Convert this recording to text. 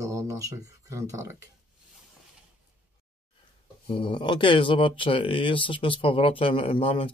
Do naszych wkrętarek. Ok, zobaczcie, jesteśmy z powrotem. Mamy w